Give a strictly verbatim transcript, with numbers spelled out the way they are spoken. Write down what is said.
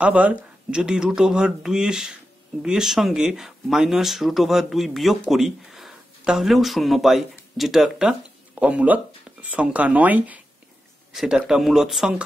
আবার যদি root over দুইয়ের দুইয়ের সঙ্গে minus root over দুই বিয়োগ করি, তাহলেও শূন্য পাই, যেটা একটা অমূলদ সংখ্যা নয়, সেটা একটা মূলদ সংখ্যা।